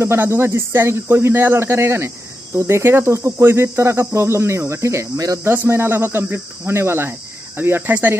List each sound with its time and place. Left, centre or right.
0.0 s speech: right
5.4 s speech: right